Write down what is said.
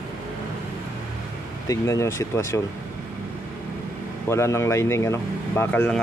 Tignan nyo yung sitwasyon. Wala nang lining, ano, bakal na nga.